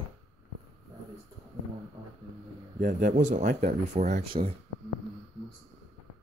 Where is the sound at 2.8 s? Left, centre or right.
Right.